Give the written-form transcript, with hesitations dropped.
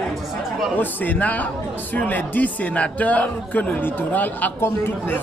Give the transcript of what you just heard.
Au Sénat, sur les 10 sénateurs que le littoral a comme toutes les